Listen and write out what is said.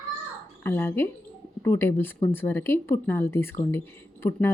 అలాగే 2 table spoons వరకు పుట్నాలు తీసుకోండి. పుట్నాలు.